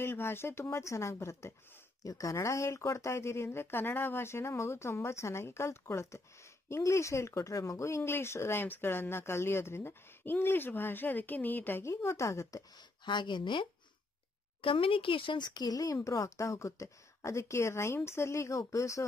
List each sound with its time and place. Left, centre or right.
0.0 s speech: left
11.8 s speech: left
13.0 s speech: left